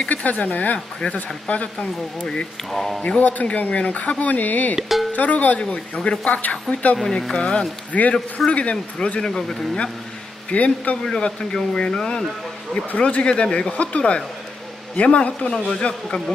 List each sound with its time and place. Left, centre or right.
0.1 s speech: left
2.7 s speech: centre
3.2 s speech: left
4.7 s speech: centre
5.1 s speech: left
7.1 s speech: centre
7.9 s speech: left
10.5 s speech: left
11.1 s speech: centre
12.9 s speech: left